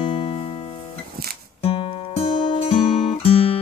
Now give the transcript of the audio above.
(no speech)